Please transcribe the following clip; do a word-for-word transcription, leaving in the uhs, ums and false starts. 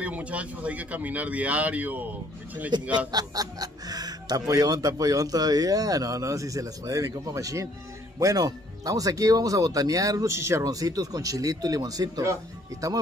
Muchachos, hay que caminar diario. Échenle chingazo. Está pollón, está pollón todavía. No, no, si se las puede mi compa Machine. Bueno, estamos aquí, vamos a botanear unos chicharroncitos con chilito y limoncito. Y estamos.